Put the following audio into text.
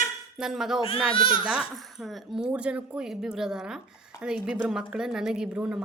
ನನ್ನ ಮಗ ಒಬ್ಬನೇ ಆಗ್ಬಿಟ್ಟಿದ್ದ. ಮೂರು ಜನಕ್ಕೂ ಇಬ್ಬಿಬ್ರು ಅದಾರ, ಅಂದರೆ ಇಬ್ಬಿಬ್ರು ಮಕ್ಕಳು, ನನಗಿಬ್ಬರು, ನಮ್ಮ.